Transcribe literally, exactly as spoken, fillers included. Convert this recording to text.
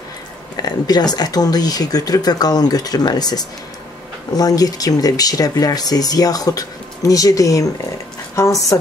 Biraz əti onda yekə götürüb və qalın götürməlisiniz. Langet kimi də bişirə bilərsiniz, yaxud necə deyim, hansısa.